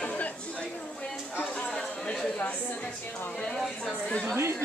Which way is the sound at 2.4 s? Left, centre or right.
Left.